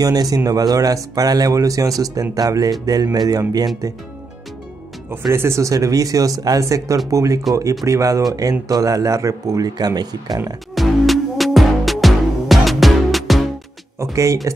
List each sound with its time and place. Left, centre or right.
0.0 s speech: right
2.3 s speech: right
5.3 s speech: right
6.6 s speech: right
10.7 s music: centre
14.1 s speech: right